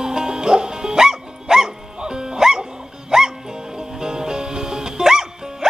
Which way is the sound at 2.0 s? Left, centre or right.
Right.